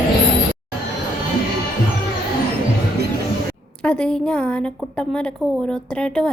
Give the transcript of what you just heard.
അത് കഴിഞ്ഞ് ആനക്കുട്ടന്മാരൊക്കെ ഓരോരുത്തരായിട്ട്.